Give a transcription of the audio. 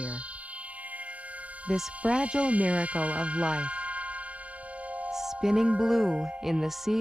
This fragile miracle of life, spinning blue in the sea.